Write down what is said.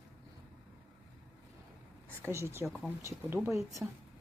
Скажіть, як вам, чи подобається?